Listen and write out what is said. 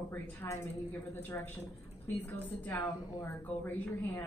Appropriate time and you give her the direction, please go sit down or go raise your hand.